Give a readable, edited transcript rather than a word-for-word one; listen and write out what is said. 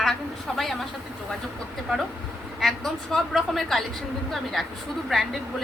তারা কিন্তু সবাই আমার সাথে যোগাযোগ করতে পারো। একদম সব রকমের কালেকশন কিন্তু আমি রাখি, শুধু ব্র্যান্ডেড বলে।